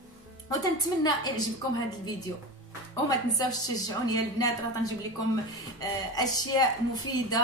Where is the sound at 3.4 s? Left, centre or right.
Centre.